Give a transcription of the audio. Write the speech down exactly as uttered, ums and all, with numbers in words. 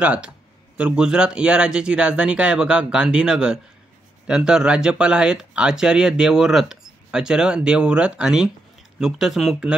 गुजरात, तर गुजरात या राज्याची राजधानी काय आहे बघा, गांधीनगर. त्यानंतर राज्यपाल आहेत आचार्य देवव्रत, आचार्य देवव्रत आणि नुकतंच मुख.